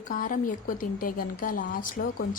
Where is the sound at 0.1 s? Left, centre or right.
Left.